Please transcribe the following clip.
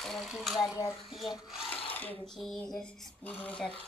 की बारी आती है। ये देखिए, ये जैसे स्पीड में जाती।